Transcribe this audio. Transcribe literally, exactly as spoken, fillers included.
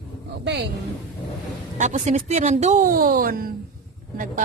O, beng. Tapos si Mister nandun. Nagpa